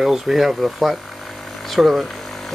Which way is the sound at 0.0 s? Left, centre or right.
Centre.